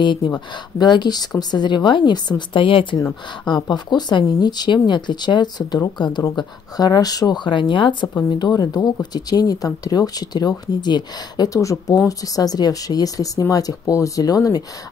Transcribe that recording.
Среднего. В биологическом созревании, в самостоятельном, по вкусу они ничем не отличаются друг от друга. Хорошо хранятся помидоры долго, в течение 3-4 недель. Это уже полностью созревшие. Если снимать их полузелеными,